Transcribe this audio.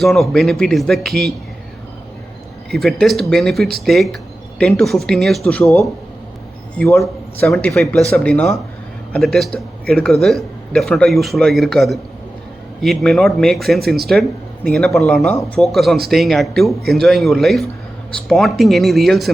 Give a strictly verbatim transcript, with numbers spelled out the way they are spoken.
Of benefit is the key. If a test benefits take ten to fifteen years to show up, you are seventy five plus அப்படின்னா அந்த test எடுக்கிறது டெஃபினட்டாக யூஸ்ஃபுல்லாக இருக்காது. It may not make sense. Instead நீங்கள் என்ன பண்ணலான்னா, focus on staying active, enjoying your life, spotting any real.